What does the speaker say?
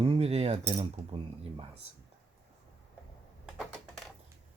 정밀해야 되는 부분이 많습니다.